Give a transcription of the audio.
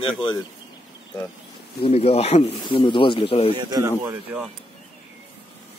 Ne hoditi. Zdaj mi ga odvozili, tale. Ne, dela hoditi, ja.